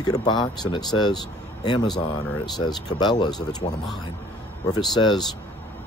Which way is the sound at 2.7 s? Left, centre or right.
Centre.